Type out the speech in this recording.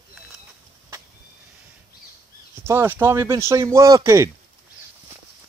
It's the first time you've been seen working.